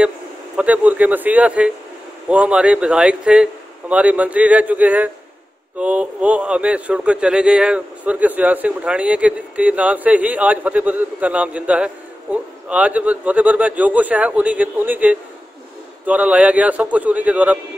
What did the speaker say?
फतेहपुर के मसीहा थे, वो हमारे विधायक थे, हमारे मंत्री रह चुके हैं, तो वो हमें छोड़कर चले गए हैं। स्वर्गीय सुजान सिंह पठानिया के नाम से ही आज फतेहपुर का नाम जिंदा है। आज फतेहपुर में जो कुछ है उन्हीं के द्वारा लाया गया, सब कुछ उन्हीं के द्वारा।